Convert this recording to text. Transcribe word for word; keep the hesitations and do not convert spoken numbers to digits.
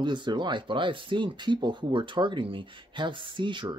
Lose their life, but I have seen people who were targeting me have seizures.